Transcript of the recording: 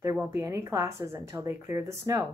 There won't be any classes until they clear the snow.